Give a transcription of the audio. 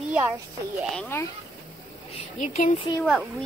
We are seeing. You can see what we